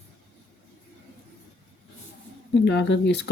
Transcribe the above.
ఇలాగ గీసుకో.